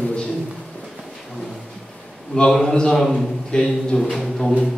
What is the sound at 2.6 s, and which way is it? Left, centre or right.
Speech, centre.